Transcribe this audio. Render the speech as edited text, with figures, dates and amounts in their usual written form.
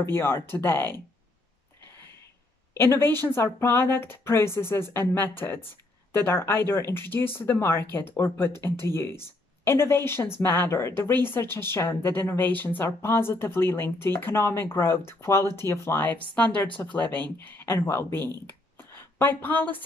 We are today. Innovations are product, processes, and methods that are either introduced to the market or put into use. Innovations matter. The research has shown that innovations are positively linked to economic growth, quality of life, standards of living, and well-being. By policy